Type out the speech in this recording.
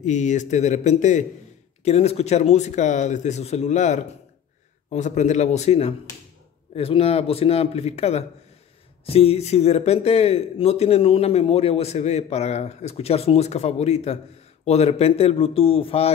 Y de repente quieren escuchar música desde su celular, vamos a prender la bocina. Es una bocina amplificada. Si de repente no tienen una memoria USB para escuchar su música favorita, o de repente el Bluetooth.